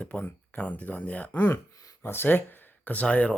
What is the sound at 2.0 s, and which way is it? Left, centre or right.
Speech, left.